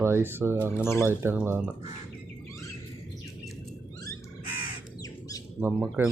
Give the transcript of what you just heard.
Rice അങ്ങനെയുള്ള ഐറ്റങ്ങളാണ്. നമുക്ക്.